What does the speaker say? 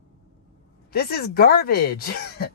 This is garbage!